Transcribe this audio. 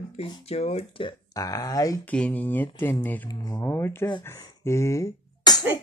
Pichota. Ay, qué niña tan hermosa, ¿eh?